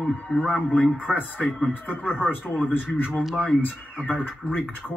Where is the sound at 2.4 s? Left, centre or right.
Left.